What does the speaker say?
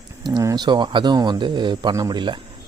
So அதுவும் வந்து பண்ண முடியல.